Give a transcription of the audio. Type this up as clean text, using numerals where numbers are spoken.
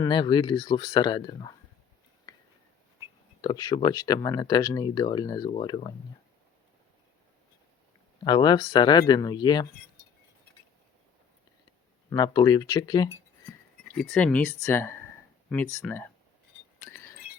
Не вилізло всередину. Так що, бачите, в мене теж не ідеальне зварювання. Але всередину є напливчики, і це місце міцне.